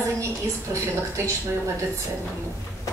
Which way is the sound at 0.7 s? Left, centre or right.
Right.